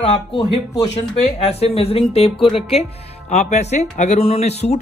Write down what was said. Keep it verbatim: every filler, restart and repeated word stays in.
आपको hip portion पे ऐसे मेजरिंग टेप को रख के आप ऐसे, अगर उन्होंने सूट।